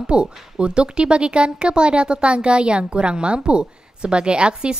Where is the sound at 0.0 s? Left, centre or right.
Right.